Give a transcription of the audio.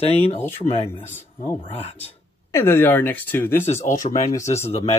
Ultra Magnus. All right. And there they are next to. This is Ultra Magnus. This is the